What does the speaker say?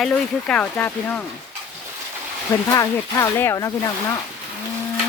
ลุยคือเก่าจ้าพี่น้อง เพิ่นพาวเฮ็ดพาวแล้วเนาะพี่น้องเนาะ